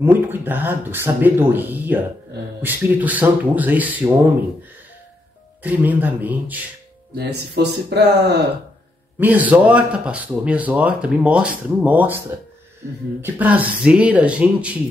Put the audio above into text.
Muito cuidado, sabedoria. O Espírito Santo usa esse homem tremendamente. Né? Se fosse para... Me exorta, pastor, me exorta, me mostra, me mostra. Que prazer a gente.